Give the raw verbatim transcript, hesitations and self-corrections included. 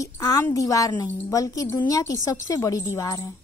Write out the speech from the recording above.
आम दीवार नहीं बल्कि दुनिया की सबसे बड़ी दीवार है।